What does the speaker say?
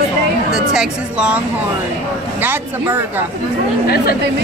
The Texas Longhorn. That's a burger. That's a